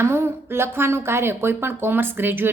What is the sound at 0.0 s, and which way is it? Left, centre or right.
A woman's voice, right.